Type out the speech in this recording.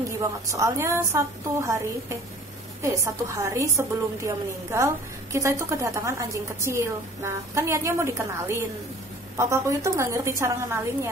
Tinggi banget. Soalnya satu hari sebelum dia meninggal, kita itu kedatangan anjing kecil. Nah, kan niatnya mau dikenalin. Papaku itu nggak ngerti cara ngenalinnya.